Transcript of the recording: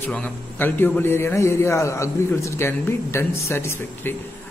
சொல்லுவாங்க. Cultivable ஏரியானா area agriculture can be done satisfactory.